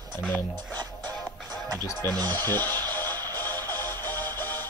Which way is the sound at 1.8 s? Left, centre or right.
Left.